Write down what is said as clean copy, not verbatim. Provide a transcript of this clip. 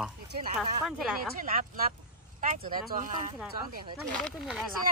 你去拿。好，放起来啊。你去拿袋子来装啊，放起来，装点回去。那你在这里来拿。